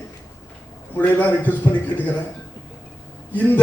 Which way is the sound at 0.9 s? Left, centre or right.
Left.